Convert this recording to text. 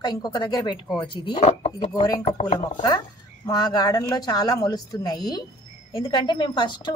ఇంకొక దగ్గర పెట్టుకోవచ్చు. ఇది గోరెంక పూల మొక్క. మా గార్డెన్లో చాలా మొలుస్తున్నాయి. ఎందుకంటే మేము ఫస్ట్